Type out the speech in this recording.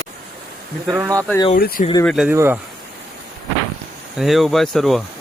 मित्रांनो, आता एवढीच खेकडी भेटली ती बघा आणि हे उभा आहे सर्व.